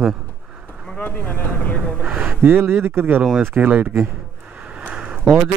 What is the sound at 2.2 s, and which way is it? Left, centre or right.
Speech, right.